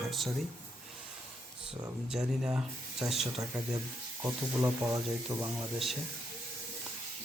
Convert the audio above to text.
Nursery. So আমি জানি না 400 টাকা দিয়ে কতগুলো পাওয়া যায় তো বাংলাদেশে।